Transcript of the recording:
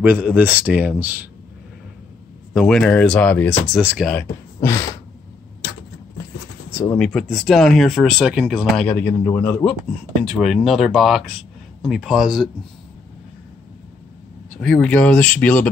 With this stands. The winner is obvious. It's this guy. So let me put this down here for a second, because now I got to get into another box. Let me pause it. So here we go. This should be a little bit